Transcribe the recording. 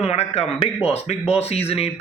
வணக்கம். Bigg Boss season 8.